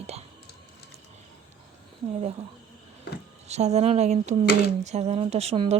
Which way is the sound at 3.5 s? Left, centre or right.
Right.